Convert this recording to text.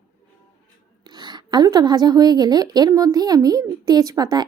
আলুটা ভাজা হয়ে গেলে এর মধ্যেই আমি তেজপাতা।